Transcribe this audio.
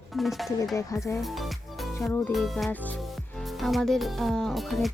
নিচ থেকে দেখা যায়, চারোদিকে গাছ। আমাদের ওখানে।